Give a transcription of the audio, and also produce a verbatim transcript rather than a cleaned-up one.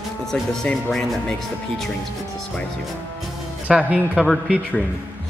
It's like the same brand that makes the peach rings, but it's a spicy one. Tajín covered peach ring.